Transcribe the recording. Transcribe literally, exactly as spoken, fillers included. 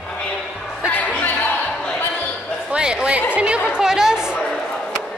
Wait, wait, can you record us?